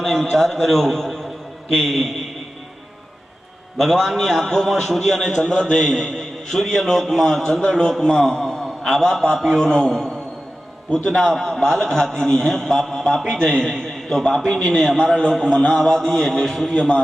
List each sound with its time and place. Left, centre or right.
0.0 s a man's voice: centre
3.8 s a man's voice: centre
5.5 s a man's voice: centre
5.8 s a man's voice: centre
7.6 s a man's voice: centre
11.1 s a man's voice: centre